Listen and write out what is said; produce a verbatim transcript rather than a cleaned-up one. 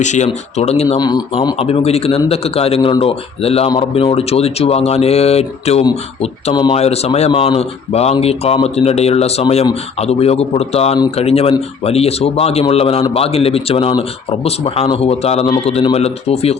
വിഷയം തുടങ്ങി നാം നാം അഭിമുഖീകരിക്കുന്ന എന്തൊക്കെ കാര്യങ്ങളുണ്ടോ ഇതെല്ലാം റബ്ബിനോട് ചോദിച്ചു വാങ്ങാൻ ഏറ്റവും ഉത്തമമായൊരു സമയമാണ് ബാങ്ക് ഇഖാമത്തിന്റെ ഇടയിലുള്ള സമയം. അത് ഉപയോഗപ്പെടുത്താൻ കഴിഞ്ഞവൻ വലിയ സൗഭാഗ്യമുള്ളവനാണ്, ഭാഗ്യം ലഭിച്ചവനാണ്. റബ്ബ് സുബ്ഹാനഹു വതആല നമുക്കതിനുമല്ല തൗഫീഖ്.